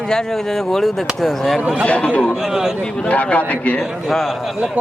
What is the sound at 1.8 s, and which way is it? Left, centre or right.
Speech, left.